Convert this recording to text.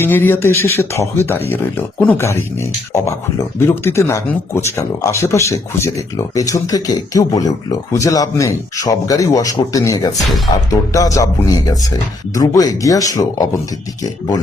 এরিয়াতে এসে সে থ হয়ে দাঁড়িয়ে রইল। কোনো গাড়ি নেই। অবাক হলো, বিরক্তিতে নাক মুখ কোচকালো। আশেপাশে খুঁজে দেখলো। পেছন থেকে কেউ বলে উঠল, খুঁজে লাভ নেই, সব গাড়ি ওয়াশ করতে নিয়ে গেছে, আর তোরটা আজ আব্বু নিয়ে গেছে। ধ্রুব এগিয়ে আসলো অবন্তীর দিকে, বলল,